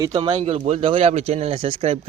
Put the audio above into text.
એ તો માંગી ગયો, બોલતો ખરી આપણી ચેનલને સબસ્ક્રાઈબ.